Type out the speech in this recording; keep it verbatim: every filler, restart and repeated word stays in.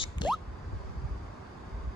줄게.